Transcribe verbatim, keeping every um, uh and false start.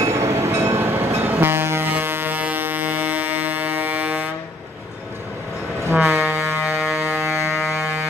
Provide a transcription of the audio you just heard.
(no speech)